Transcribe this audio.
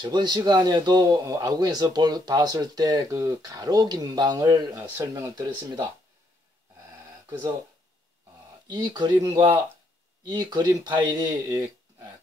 저번 시간에도 아궁에서 봤을 때 그 가로긴방을 설명을 드렸습니다. 그래서 이 그림과 이 그림 파일이